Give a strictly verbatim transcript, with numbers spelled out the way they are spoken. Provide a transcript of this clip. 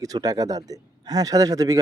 কিছু টাকা ধার দে। হ্যাঁ, সাথে সাথে।